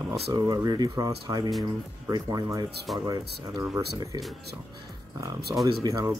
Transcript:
Also rear defrost, high beam, brake warning lights, fog lights, and the reverse indicator. So all these will be handled.